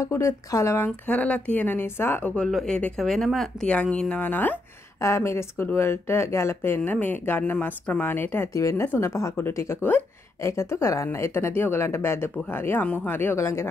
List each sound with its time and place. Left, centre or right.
0.0 s speech: left
0.7 s speech: left
3.0 s speech: centre
3.6 s speech: centre
4.2 s speech: left
5.0 s speech: left
8.5 s speech: left
9.0 s speech: left
13.4 s speech: left